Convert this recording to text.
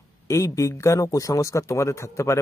এই বিজ্ঞান ও কুসংস্কার তোমাদের থাকতে পারে।